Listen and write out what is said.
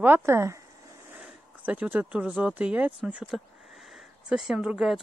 Ватая. Кстати, вот это тоже золотые яйца, но что-то совсем другая.